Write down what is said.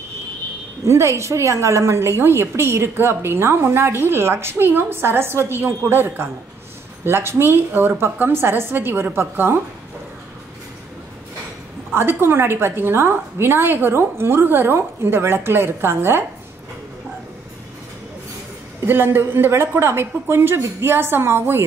இந்த ஐஸ்வர்யா அங்காளம்மன்லையும் எப்படி இருக்குது அப்படின்னா, முன்னாடி லக்ஷ்மியும் சரஸ்வதியும் கூட இருக்காங்க. லக்ஷ்மி ஒரு பக்கம், சரஸ்வதி ஒரு பக்கம். அதுக்கு முன்னாடி பார்த்தீங்கன்னா விநாயகரும் முருகரும் இந்த விளக்கில் இருக்காங்க. இதில் இந்த விளக்கோட அமைப்பு கொஞ்சம் வித்தியாசமாகவும்.